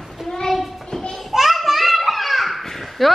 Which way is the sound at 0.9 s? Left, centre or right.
Centre.